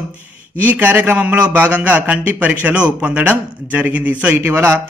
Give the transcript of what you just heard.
ఈ కార్యక్రమంలో భాగంగా కంటి పరీక్షలు పొందడం జరిగింది. సో ఇటీవల